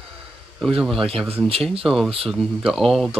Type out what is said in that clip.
It was almost like everything changed all of a sudden. We got all the